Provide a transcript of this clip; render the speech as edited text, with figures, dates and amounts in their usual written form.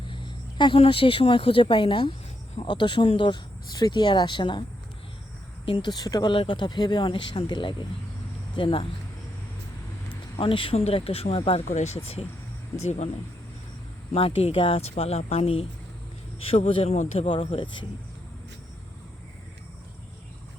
এখন আর সেই সময় খুঁজে পাই না, অত সুন্দর স্মৃতি আর আসে না। কিন্তু ছোটোবেলার কথা ভেবে অনেক শান্তি লাগে যে না, অনেক সুন্দর একটা সময় পার করে এসেছি জীবনে। মাটি, গাছপালা, পানি, সবুজের মধ্যে বড় হয়েছি।